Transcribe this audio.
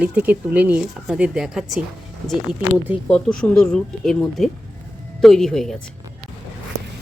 থেকে তুলে নিয়ে আপনাদের দেখাচ্ছি যে ইতিমধ্যেই কত সুন্দর রুট এর মধ্যে তৈরি হয়ে গেছে।